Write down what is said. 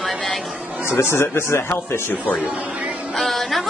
My bag. So this is a health issue for you. Not.